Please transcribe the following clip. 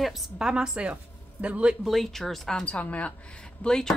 By myself. The bleachers I'm talking about. Bleachers.